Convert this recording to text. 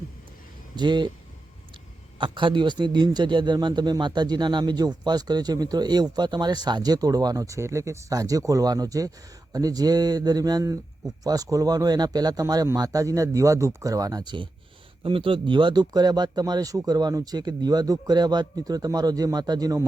જે આખા દિવસની દિનચર્યા દરમિયાન તમે માતાજીના નામે જે ઉપવાસ કર્યો છે મિત્રો, એ ઉપવાસ તમારે સાંજે તોડવાનો છે, એટલે કે સાંજે ખોલવાનો છે. અને જે દરમિયાન ઉપવાસ ખોલવાનો એના પહેલાં તમારે માતાજીના દીવાધૂપ કરવાના છે. તો મિત્રો, દીવાધૂપ કર્યા બાદ તમારે શું કરવાનું છે કે દીવાધૂપ કર્યા બાદ મિત્રો, તમારો જે માતાજીનો